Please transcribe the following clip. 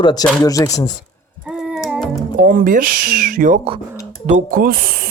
Atacağım, göreceksiniz. 11 yok. 9.